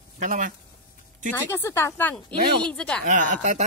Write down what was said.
看到吗？哪一个是 santan？一粒一粒这个。啊，丹。